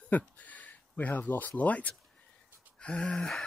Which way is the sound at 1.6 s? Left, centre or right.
Left.